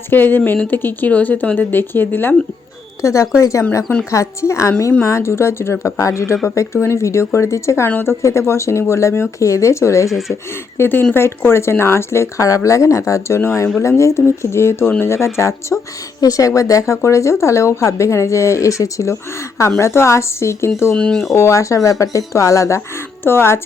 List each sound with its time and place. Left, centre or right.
0.1 s speech: left
3.0 s speech: left
6.0 s speech: left
6.4 s speech: left
9.4 s speech: left
10.1 s speech: centre
10.8 s speech: left
16.2 s speech: left
20.9 s speech: centre
21.3 s speech: left
23.2 s speech: left